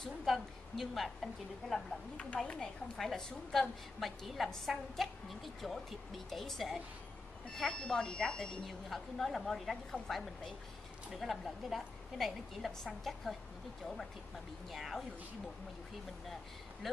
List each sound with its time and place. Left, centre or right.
0.0 s a woman's voice: centre
2.1 s a woman's voice: left
3.0 s a woman's voice: centre
14.7 s a woman's voice: centre
16.8 s a woman's voice: centre